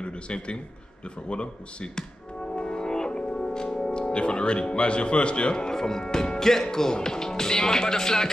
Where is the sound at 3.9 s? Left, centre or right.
Left.